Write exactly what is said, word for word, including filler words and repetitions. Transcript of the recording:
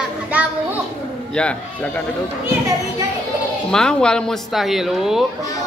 Adamu. Ya, silakan duduk. Ma wal mustahilu.